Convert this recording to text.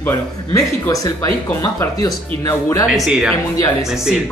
Bueno, México es el país con más partidos inaugurales Mentira. En mundiales. Mentira.